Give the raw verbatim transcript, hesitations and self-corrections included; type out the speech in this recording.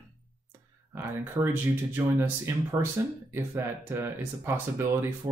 I'd encourage you to join us in person if that uh, is a possibility for